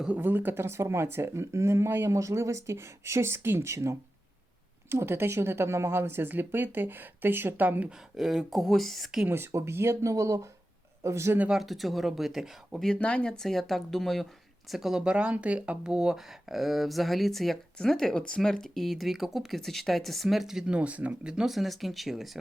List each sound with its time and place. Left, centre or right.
0.2 s speech: right
7.9 s speech: centre
9.3 s speech: right
11.5 s speech: centre
13.0 s speech: centre
20.7 s speech: centre
21.3 s speech: centre